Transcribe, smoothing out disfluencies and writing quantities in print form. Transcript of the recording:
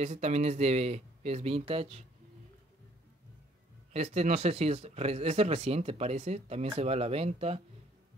Este también es vintage. Este no sé si es reciente, parece. También se va a la venta.